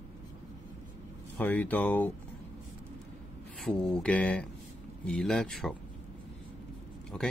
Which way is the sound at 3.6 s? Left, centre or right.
Centre.